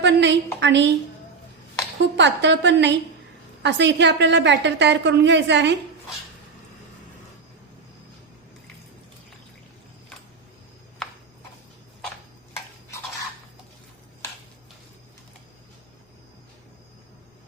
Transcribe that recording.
पण नाही आणि खूप पातळ पण नाही, असं इथे आपल्याला बॅटर तयार करून घ्यायचं आहे.